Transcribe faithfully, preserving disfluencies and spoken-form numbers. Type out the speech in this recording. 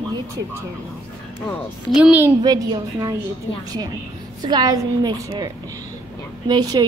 YouTube channel. Oh, you mean videos, not YouTube Yeah. channel. So guys, make sure, make sure.